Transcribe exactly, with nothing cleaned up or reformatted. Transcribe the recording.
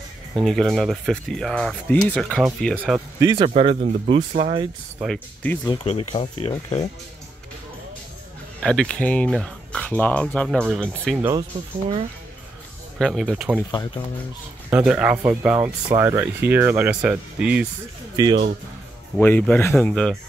Then you get another fifty off. These are comfy as hell. These are better than the Boost slides. Like, these look really comfy. Okay. Adicane clogs. I've never even seen those before. Apparently they're twenty-five dollars. Another Alpha Bounce slide right here. Like I said, these feel way better than the